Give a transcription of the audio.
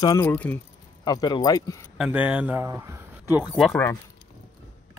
Sun where we can have better light, and then do a quick walk around.